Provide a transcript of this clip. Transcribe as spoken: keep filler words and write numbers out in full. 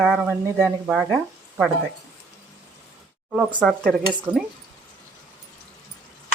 కారం అన్నీ దానికి బాగా పడతాయి. ఒకసారి తిరిగేసుకుని.